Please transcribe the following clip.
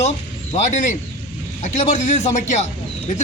వాటిని అఖిల భారత విద్యుత్ సమాఖ్య.